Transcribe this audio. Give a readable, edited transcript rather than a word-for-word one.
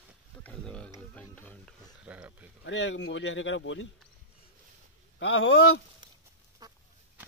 Pant वैंट खराब है। अरे मोबाइल हरे करा बोली। का हो?